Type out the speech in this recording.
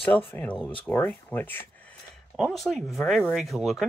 Self in all of his glory, which honestly, very, very cool looking.